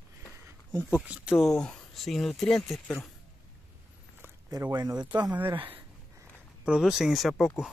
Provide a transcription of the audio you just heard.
Un poquito sin nutrientes, pero bueno, de todas maneras producen ese a poco.